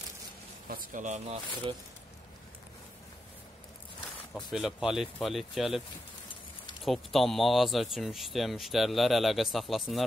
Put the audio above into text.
Paçkalarını açırıq. Bax belə palet-palet gəlib. Topdan mağaza üçün istəyən müştərilər əlaqə saxlasınlar.